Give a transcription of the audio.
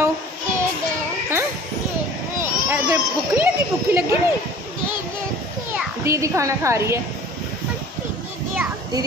हैं? भुक्ख नहीं लगी? भुक्खी लगी नहीं? दीदी खाना खा रही है। दीदी।